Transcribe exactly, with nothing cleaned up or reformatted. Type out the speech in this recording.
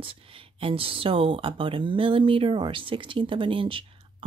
And sew about a millimeter or a sixteenth of an inch.